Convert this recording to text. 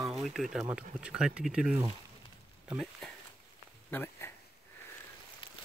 置いといたらまたこっち帰ってきてるよ。ダメ。ダメ。